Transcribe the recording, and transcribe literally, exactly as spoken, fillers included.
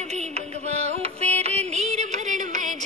भी मंगवाऊं फिर नीर भरण मैं।